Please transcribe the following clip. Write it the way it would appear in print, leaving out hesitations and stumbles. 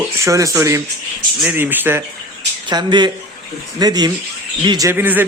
Şöyle söyleyeyim, ne diyeyim işte, kendi ne diyeyim, bir cebinize.